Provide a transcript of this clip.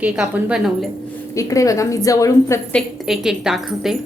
Cake आपण बनवले. इकडे बघा, मी जवळून प्रत्येक एक एक दाखवते.